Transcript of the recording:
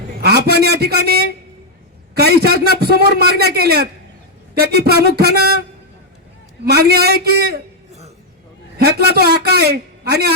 आपण या ठिकाणी काही शासनासमोर मागण्या केल्यात, त्यातली प्रामुख्यानं मागणी आहे की ह्यातला जो आका आहे आणि.